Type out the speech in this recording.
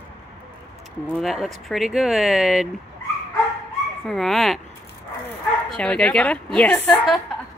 Well, that looks pretty good. All right. Shall we go get her? Yes.